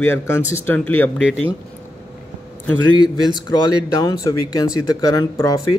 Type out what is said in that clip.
We are consistently updating. We will scroll it down so we can see the current profit.